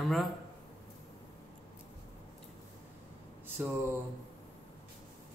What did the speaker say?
Camera. So.